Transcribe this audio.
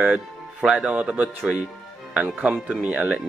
Fly down out of a tree and come to me and let me.